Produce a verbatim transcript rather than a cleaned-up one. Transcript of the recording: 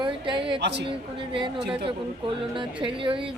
ওইটাই একটু ইয়ে করে দেন। ওরা যখন করলো না, ছেলে ওই।